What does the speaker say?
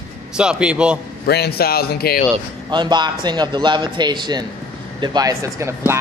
What's up, people? Brandon Styles and Caleb. Unboxing of the levitation device that's gonna fly.